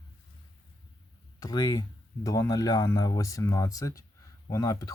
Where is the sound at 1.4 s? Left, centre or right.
Centre.